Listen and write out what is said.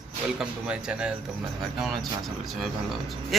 Welcome to my channel. তোমরা সবাই কেমন আছো? আশা করি সবাই ভালো আছো।